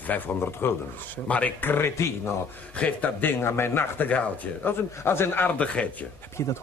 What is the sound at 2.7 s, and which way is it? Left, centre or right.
Speech, left.